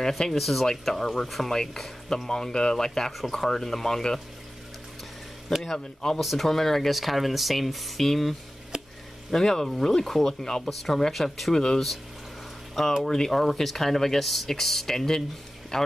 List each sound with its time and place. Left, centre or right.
0.4 s speech: centre
5.6 s speech: centre
8.7 s a sound: right
9.3 s speech: centre
11.5 s speech: centre
13.0 s speech: centre